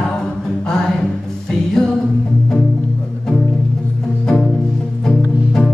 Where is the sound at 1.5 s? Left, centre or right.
Centre.